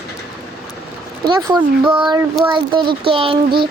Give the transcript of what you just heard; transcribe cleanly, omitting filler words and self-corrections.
പിന്നെ ഫുട്ബോൾ പോലത്തെ ഒരു ക്യാൻഡി.